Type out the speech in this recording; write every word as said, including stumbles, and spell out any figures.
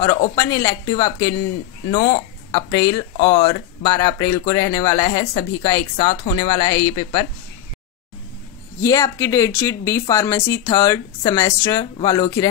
और open elective आपके नौ अप्रैल और बारह अप्रैल को रहने वाला है। सभी का एक साथ होने वाला है ये पेपर। ये आपकी date sheet B pharmacy third semester वालों की।